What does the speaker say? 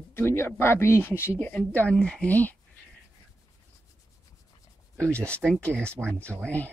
Doing your babby? Is she getting done, eh? Who's the stinkiest one, so, eh?